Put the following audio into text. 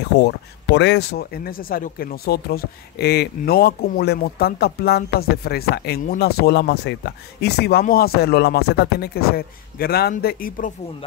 Mejor. Por eso es necesario que nosotros no acumulemos tantas plantas de fresa en una sola maceta. Y si vamos a hacerlo, la maceta tiene que ser grande y profunda.